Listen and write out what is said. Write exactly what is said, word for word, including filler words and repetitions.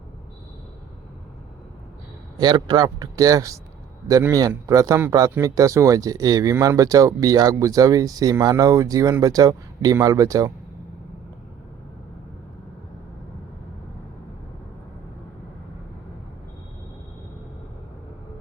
Aircraft crash દરમિયાન પ્રથમ પ્રાથમિકતા શું હોય છે? એ વિમાન બચાવ, બી આગ બુઝાવવી, સી માનવ જીવન બચાવ, ડી માલ બચાવ.